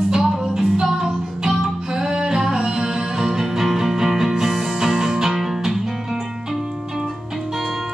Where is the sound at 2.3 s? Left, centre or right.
Centre.